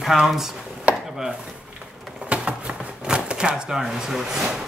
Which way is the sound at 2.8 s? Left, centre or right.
Right.